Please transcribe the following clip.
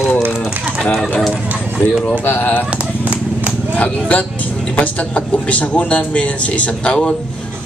Mayor Oca, hanggat basta't pag-umpisa ko namin sa isang taon,